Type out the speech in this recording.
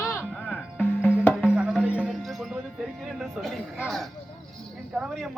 என்னுடைய கணவரை என்னிடத்தில் கொண்டு வந்து தெரிக்கிறேன் என்று சொல்லி என் கணவரை.